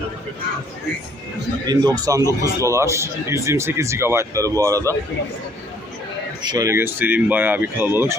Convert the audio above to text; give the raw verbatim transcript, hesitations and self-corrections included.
bin doksan dokuz dolar. yüz yirmi sekiz gigabaytları bu arada. Şöyle göstereyim, bayağı bir kalabalık.